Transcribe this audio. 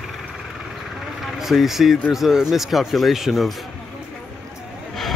So you see, there's a miscalculation of.